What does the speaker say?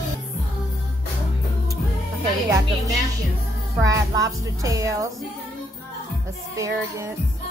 Okay, we got the fried lobster tails, asparagus.